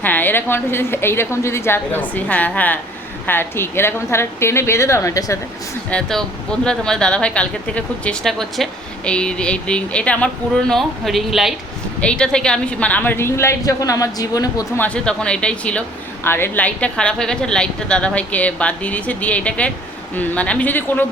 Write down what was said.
হ্যাঁ, এরকম একটা যদি এইরকম যদি যা, হ্যাঁ হ্যাঁ হ্যাঁ ঠিক এরকম তাহলে টেনে বেঁধে দাও না এটার সাথে। তো বন্ধুরা, তোমাদের দাদাভাই কালকের থেকে খুব চেষ্টা করছে এই এই রিং, এটা আমার পুরনো রিং লাইট, এইটা থেকে আমি মানে আমার রিং লাইট যখন আমার জীবনে প্রথম আসে তখন এটাই ছিল। আর এর লাইটটা খারাপ হয়ে গেছে, লাইটটা দাদাভাইকে বাদ দিয়ে দিয়েছে, দিয়ে এটাকে মানে আমি যদি কোনো